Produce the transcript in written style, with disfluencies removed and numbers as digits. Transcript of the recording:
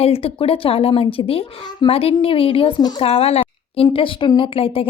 హెల్త్కి కూడా చాలా మంచిది. మరిన్ని వీడియోస్ మీకు కావాల ఇంట్రెస్ట్ ఉన్నట్లయితే.